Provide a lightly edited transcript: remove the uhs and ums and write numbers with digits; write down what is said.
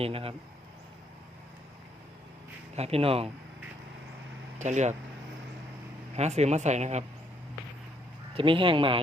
นะครับ ถ้าพี่น้อง จะเลือก หาซื้อมาใส่นะครับ จะมีแห้งหมา